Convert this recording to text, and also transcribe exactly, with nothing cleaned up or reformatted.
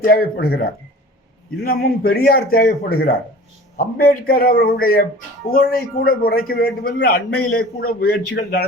தேவைப்படுகிறார். இன்னமும் பெரியார் தேவைப்படுகிறார். அம்பேத்கர் அவர்களுடைய புகழை கூட குறைக்க வேண்டும் என்று அண்மையிலே கூட முயற்சிகள்.